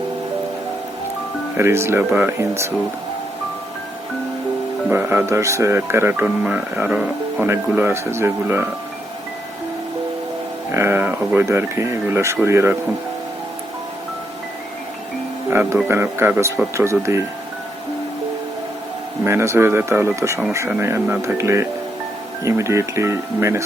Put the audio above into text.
Rizla বা ইনসু বা others ক্যারাটন আরো অনেকগুলো আছে যেগুলো অবৈধ আর কি, এগুলো সরিয়ে রাখুন। আর দোকানের কাগজপত্র যদি ম্যানেজ হয়ে যায় তাহলে তো সমস্যা নেই, আর না থাকলে ইমিডিয়েটলি ম্যানেজ।